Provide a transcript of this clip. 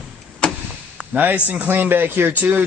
Nice and clean back here too.